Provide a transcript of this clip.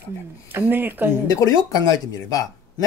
アメリカ。で、これよく考えてみれば、